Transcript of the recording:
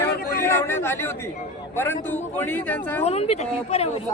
बोली लावण्यात आली होती, परंतु कोणी त्यांचा.